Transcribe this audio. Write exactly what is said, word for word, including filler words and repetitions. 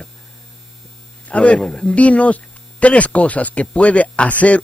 A ver, dinos tres cosas que puede hacer.